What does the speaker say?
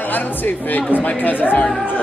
I don't say fake because my cousins are in New Jersey.